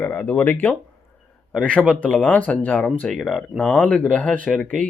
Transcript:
அது வரைக்கும் ரிஷபத்தில் தான் சஞ்சாரம் செய்கிறார். 4 கிரக சேர்க்கை.